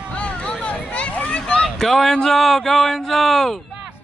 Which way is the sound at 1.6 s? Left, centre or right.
Centre.